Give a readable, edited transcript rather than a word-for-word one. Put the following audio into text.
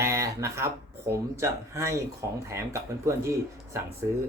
แต่นะครับผมจะให้ของแถมกับเพื่อนๆที่สั่งซื้อ